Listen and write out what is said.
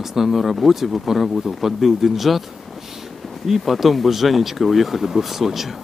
Основной работе бы поработал, подбил деньжат. И потом бы с Женечкой уехали бы в Сочи.